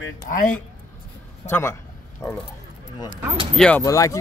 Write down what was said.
I ain't. Talking about. Hold up. Yeah, but like you.